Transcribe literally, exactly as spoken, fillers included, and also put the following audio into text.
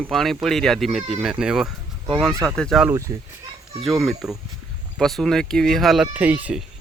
પાણી પડી રહ્યા ધીમે ધીમે ને પવન સાથે ચાલુ છે. જો મિત્રો, પશુને કેવી હાલત થઈ છે.